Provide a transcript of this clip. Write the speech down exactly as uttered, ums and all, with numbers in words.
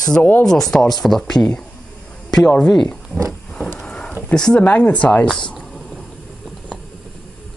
This is also starts for the P, P R V. This is the magnet size.